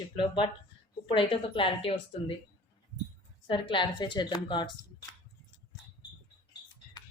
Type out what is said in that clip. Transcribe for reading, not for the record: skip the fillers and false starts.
But ఇప్పుడైతే ఒక clarity వస్తుంది. సరే, క్లారిఫై చేద్దాం కార్డ్స్.